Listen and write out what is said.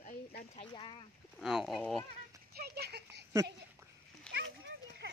អីដើមឆៃយ៉ា អូ។